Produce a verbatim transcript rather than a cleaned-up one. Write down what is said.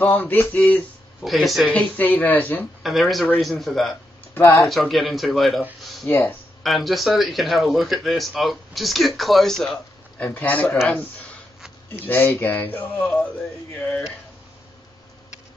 This is P C. The P C version. And there is a reason for that, but which I'll get into later. Yes. And just so that you can have a look at this, I'll just get closer. And pan So, across. And you just, there you go. Oh, there you go.